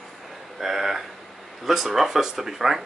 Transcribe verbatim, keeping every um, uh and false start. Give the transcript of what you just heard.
Uh, it looks the roughest, to be frank.